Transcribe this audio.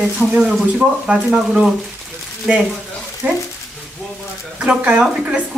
정면으로 보시고 마지막으로 네? 그럴까요? 비클래스.